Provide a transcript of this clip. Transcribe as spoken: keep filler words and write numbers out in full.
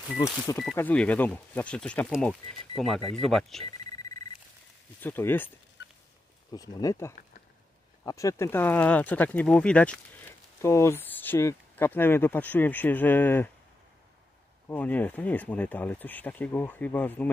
Po prostu co to pokazuje, wiadomo, zawsze coś tam pomaga. I zobaczcie. I co to jest? To jest moneta. A przedtem ta, co tak nie było widać, to się kapnąłem, dopatrzyłem się, że... O nie, to nie jest moneta, ale coś takiego chyba z numerem.